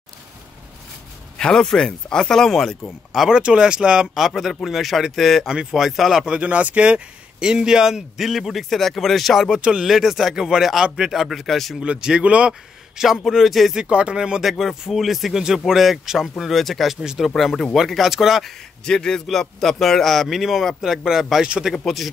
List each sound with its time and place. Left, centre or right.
1.4 s speech: centre
3.1 s a man's voice: centre
4.3 s a man's voice: centre
6.4 s a man's voice: right; by 9.5 s centre
9.5 s a man's voice: centre
11.1 s a man's voice: centre
11.8 s a man's voice: centre
13.7 s a man's voice: right
14.5 s a man's voice: centre
16.9 s a man's voice: centre
18.9 s a man's voice: centre
21.7 s a man's voice: centre